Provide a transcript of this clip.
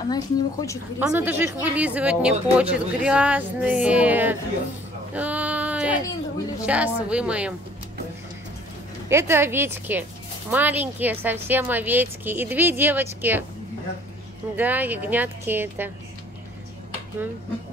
Она их не хочет вылизывать. Она даже их вылизывать не хочет. Грязные. Ай. Сейчас вымоем. Это овечки. Маленькие совсем овечки. И две девочки. Да, ягнятки это.